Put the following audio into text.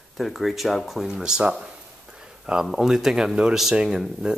Did a great job cleaning this up. Only thing I'm noticing, and